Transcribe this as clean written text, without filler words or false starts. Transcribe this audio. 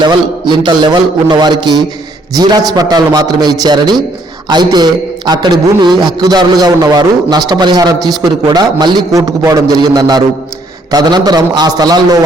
Lintel level ఉన్న వారికి Xerox పట్టాలను మాత్రమే ఇచ్చారని, అయితే అక్కడి భూమి హక్కుదారులుగా ఉన్నవారు నష్టపరిహారం తీసుకుని కూడా మళ్లీ కోర్టుకు పోవడం జరిగిందన్నారు. తదనంతరం ఆ స్థలాల్లో